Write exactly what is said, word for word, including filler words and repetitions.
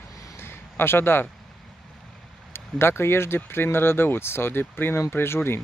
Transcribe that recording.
Așadar, dacă ești de prin Rădăuți sau de prin împrejurim.